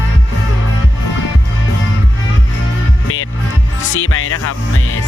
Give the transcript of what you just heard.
เบส4ใบนะครับ